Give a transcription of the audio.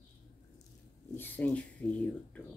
E sem filtro.